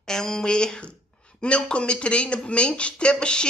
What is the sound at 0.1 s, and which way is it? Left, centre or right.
Speech, centre.